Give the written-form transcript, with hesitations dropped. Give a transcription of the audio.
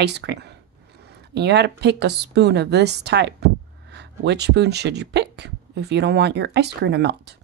Ice cream, and you had to pick a spoon of this type, which spoon should you pick if you don't want your ice cream to melt?